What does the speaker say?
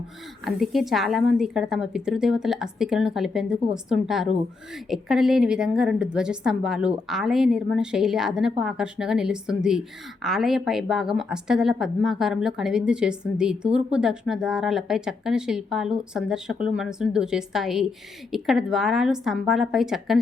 అందుకే చాలామంది ఇక్కడ తమ పితృదేవతల అస్థికలను కలిపేందుకు వస్తుంటారు. ఎక్కడ లేని విధంగా రెండు ధ్వజస్తంభాలు. ఆలయ నిర్మాణ శైలి అదనపు ఆకర్షణగా నిలుస్తుంది. ఆలయ పైభాగం అష్టదళ పద్మాకారంలో కనువిందు చేస్తుంది. తూర్పు, దక్షిణ ద్వారాలపై చక్కని శిల్పాలు సందర్శకులు మనసును దోచేస్తాయి. ఇక్కడ ద్వారాలు, స్తంభాలపై చక్కని.